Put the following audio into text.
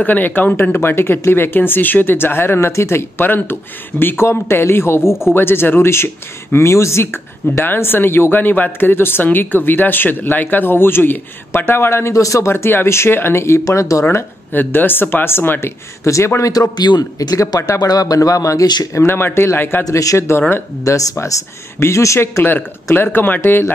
અને એકાઉન્ટન્ટ માટે કેટલી વેકેન્સી છે તે જાહેર નથી થઈ, પરંતુ બીકોમ ટેલી હોવું ખૂબ જ જરૂરી છે. મ્યુઝિક, ડાન્સ અને યોગાની વાત કરીએ તો સંગીત વિશારદ લાયકાત હોવું જોઈએ. પટાવાળાની દોસ્તો ભરતી આવી છે અને એ પણ ધોરણ 10 પાસ માટે. તો જે પણ મિત્રો પ્યુન એટલે કે પટાવાળા બનવા માંગે છે એમના માટે લાયકાત રહેશે ધોરણ 10 પાસ. બીજું છે ક્લર્ક. ક્લર્ક માટે.